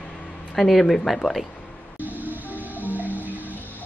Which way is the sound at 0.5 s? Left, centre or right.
Centre.